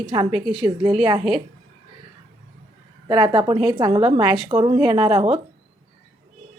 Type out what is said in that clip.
छानपैकी शिजलेली आहेत. तर आता आपण हे चांगलं मॅश करून घेणार आहोत.